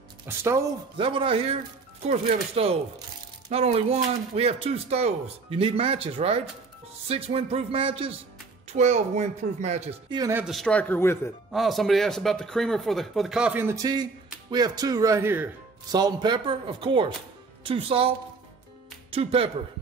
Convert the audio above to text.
A stove? Is that what I hear? Of course we have a stove. Not only one, we have two stoves. You need matches, right? 6 windproof matches, 12 windproof matches. Even have the striker with it. Oh, somebody asked about the creamer for the coffee and the tea. We have two right here. Salt and pepper, of course. 2 salt, 2 pepper.